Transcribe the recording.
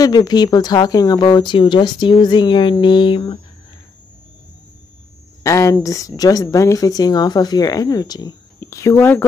Could be people talking about you, just using your name and just benefiting off of your energy. You are